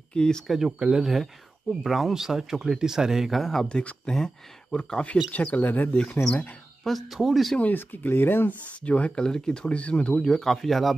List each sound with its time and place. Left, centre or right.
0.1 s speech: centre
0.7 s speech: centre
3.6 s speech: centre
5.3 s speech: left
6.2 s speech: centre
7.2 s speech: centre
7.7 s speech: left
8.8 s speech: left
10.1 s speech: centre